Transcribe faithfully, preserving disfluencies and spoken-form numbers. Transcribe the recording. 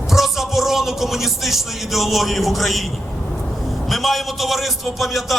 Про заборону комуністичної ідеології в Україні. Ми маємо, товариство, пам'ятати.